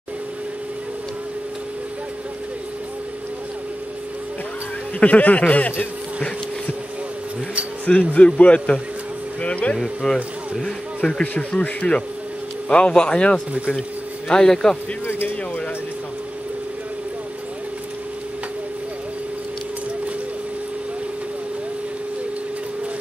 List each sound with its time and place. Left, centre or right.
5.0 s speech: left
7.9 s speech: left
10.0 s speech: centre
10.6 s speech: left
15.0 s speech: left